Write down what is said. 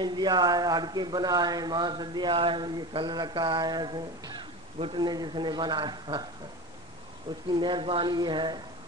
दिया है, हड़के बनाए, मांस दिया है, ये खल रखा है, ऐसे घुटने जिसने बनाया, उसकी मेहरबानी ये है।